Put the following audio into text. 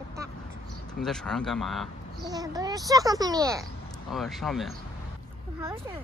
他们在船上干嘛呀？不是上面。哦，上面。我好想。